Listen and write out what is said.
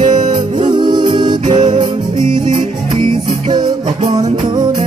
Ooh, girl, is it physical? I wanna know.